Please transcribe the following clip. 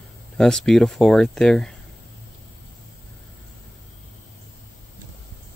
That's beautiful right there.